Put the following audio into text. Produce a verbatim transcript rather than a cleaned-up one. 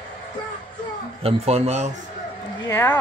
Having fun, Miles? Yeah.